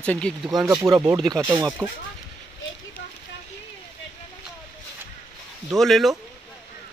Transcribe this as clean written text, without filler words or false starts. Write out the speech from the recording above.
इनकी दुकान का पूरा बोर्ड दिखाता हूँ आपको। दो ले लो।